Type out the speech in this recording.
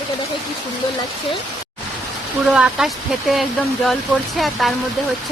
দেখো কি সুন্দর লাগছে, পুরো আকাশ ফেটে একদম জল পড়ছে, আর তার মধ্যে হচ্ছে।